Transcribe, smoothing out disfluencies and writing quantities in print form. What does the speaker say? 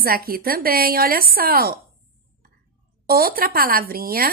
Aqui também, olha só, outra palavrinha.